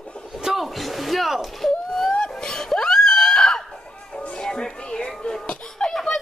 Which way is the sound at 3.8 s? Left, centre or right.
Left.